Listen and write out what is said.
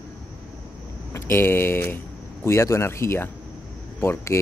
Cuida tu energía, porque